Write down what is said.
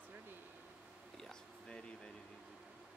It's really Yeah. It's very, very, very good.